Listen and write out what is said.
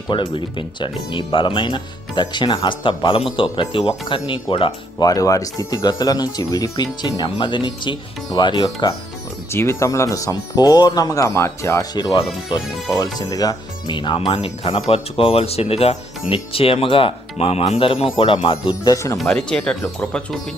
కూడా విడిపించండి. నీ బలమైన దక్షిణ హస్త బలముతో ప్రతి ఒక్కరిని కూడా వారి వారి స్థితిగతుల నుంచి విడిపించి నెమ్మదినిచ్చి వారి యొక్క జీవితములను సంపూర్ణంగా మార్చి ఆశీర్వాదంతో నింపవలసిందిగా, మీ నామాన్ని ఘనపరచుకోవలసిందిగా, నిశ్చయముగా మేమందరము కూడా మా దుర్దశను మరిచేటట్లు కృప చూపించి.